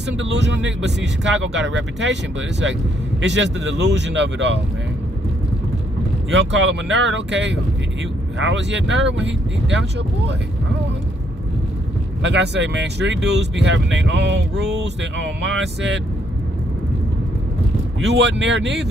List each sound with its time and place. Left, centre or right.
0.2 s speech: right
3.2 s speech: right
6.3 s speech: right
12.2 s speech: right
18.0 s speech: right